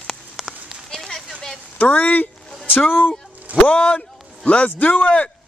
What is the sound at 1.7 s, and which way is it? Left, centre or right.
Speech, left.